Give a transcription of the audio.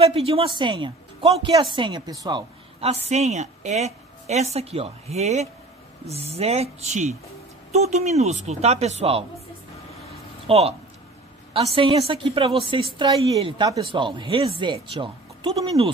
Vai pedir uma senha. Qual que é a senha, pessoal? A senha é essa aqui, ó, reset. Tudo minúsculo, tá, pessoal? Ó, a senha é essa aqui pra você extrair ele, tá, pessoal? Reset, ó, tudo minúsculo.